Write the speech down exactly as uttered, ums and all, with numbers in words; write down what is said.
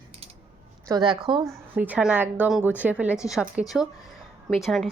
তো দেখো বিছানা একদম গুছিয়ে ফেলেছি সব কিছু, বিছানা।